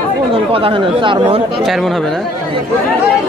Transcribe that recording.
কথা হয় না, 4 মণ। 4 মণ হবে না?